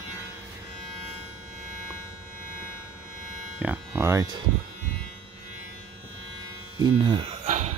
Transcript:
Yeah, all right. Inner.